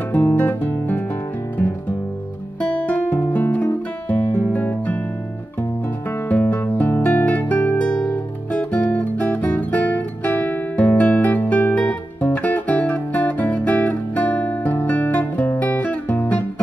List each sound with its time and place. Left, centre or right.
0.1 s guitar: left
2.6 s guitar: centre
4.1 s music: left
15.6 s guitar: left